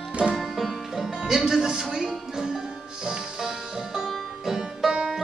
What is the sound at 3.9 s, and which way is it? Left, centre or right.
Music, centre.